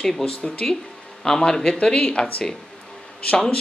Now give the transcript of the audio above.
সেই বস্তুটি আমার ভেতরেই আছে।